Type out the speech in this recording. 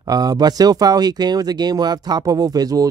But so far, he claims the game will have top-level visuals.